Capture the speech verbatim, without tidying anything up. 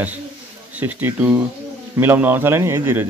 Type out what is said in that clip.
sixty two मिलाउनु आउँछ होला नि है जिरो।